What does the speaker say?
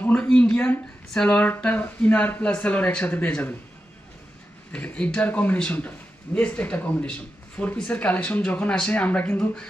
সম্পূর্ণ ইন্ডিয়ান সালোয়ারটা inner plus salwar একসাথে পেয়ে যাবেন। দেখেন এইটার কম্বিনেশনটা বেস্ট একটা কম্বিনেশন। 4 পিসের কালেকশন যখন আসে আমরা কিন্তু